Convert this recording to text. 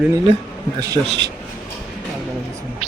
নিলে ব্যাস শেষ, আর কোনো কিছু না।